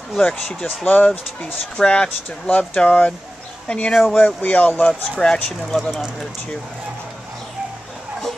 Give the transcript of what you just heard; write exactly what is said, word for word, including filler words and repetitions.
Look, she just loves to be scratched and loved on. And you know what? We all love scratching and loving on her too.